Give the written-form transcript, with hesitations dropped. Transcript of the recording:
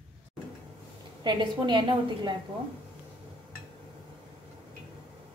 2 spoon எண்ணெய் ஊற்றிக்கலாம். இப்போது.